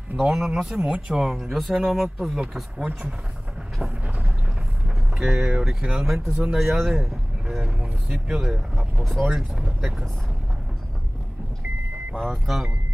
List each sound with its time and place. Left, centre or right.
0.2 s speech: centre
0.7 s speech: centre
1.2 s speech: centre
4.8 s vehicle: centre
5.6 s speech: centre
12.2 s speech: centre